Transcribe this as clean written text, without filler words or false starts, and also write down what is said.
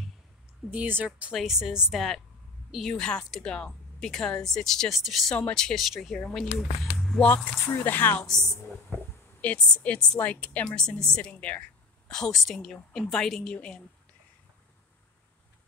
These are places that you have to go because it's just, there's so much history here. And when you walk through the house, it's like Emerson is sitting there, hosting you, inviting you in.